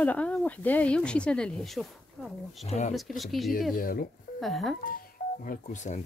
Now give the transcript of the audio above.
لا وحدايا ومشيت أنا لهيه. شوف ها هو، شفتوا البنات كيفاش كيجي داير ديالو. وها ال coussin.